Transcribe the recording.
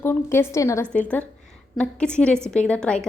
कोण गेस्ट येणार असतील तर नक्कीच ही रेसिपी एकदा ट्राय करा.